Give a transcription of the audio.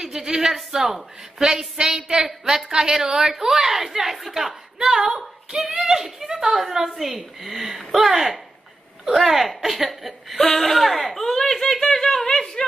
De diversão. Play Center, Beto Carrero World. Ué, Jéssica! Não! Que você tá fazendo assim? Ué! Ué! Ué! O Play Center já fechou!